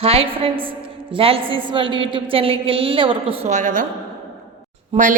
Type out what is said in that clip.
Hi friends, Lalcy's world YouTube ചാനലിലേക്ക് എല്ലാവർക്കും സ്വാഗതം.